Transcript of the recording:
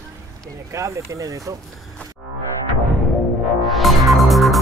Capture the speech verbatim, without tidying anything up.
Tiene cable, tiene de todo.